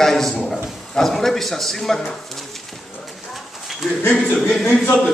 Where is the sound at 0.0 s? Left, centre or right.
Centre.